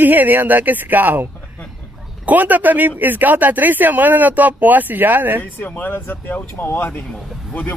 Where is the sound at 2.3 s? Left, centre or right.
Right.